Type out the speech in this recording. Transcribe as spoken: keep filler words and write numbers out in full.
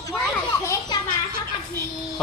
เมื่อไหร่เค้กจะมาสักที